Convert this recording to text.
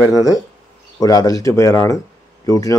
വരുന്നത് ഒരു adult പെയറാണ്. Lutino.